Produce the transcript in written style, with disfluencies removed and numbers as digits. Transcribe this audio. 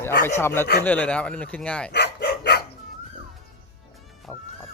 เอาไปชำแล้วขึ้นเรื่อยเลยนะครับ อันนี้มันขึ้นง่าย เอา